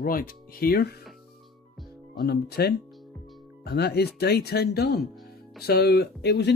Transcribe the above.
Right here on number 10, and that is day 10 done. So it was an